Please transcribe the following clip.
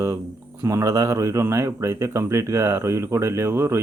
మొన్నటిదాకా రొయ్యలు ఉన్నాయి, ఇప్పుడైతే కంప్లీట్గా రొయ్యలు కూడా లేవు.